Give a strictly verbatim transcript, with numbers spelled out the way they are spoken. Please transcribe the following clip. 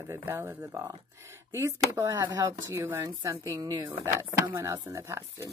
The belle of the ball. These people have helped you learn something new that someone else in the past didn't.